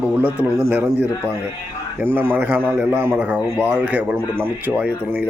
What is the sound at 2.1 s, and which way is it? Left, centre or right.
Speech, right.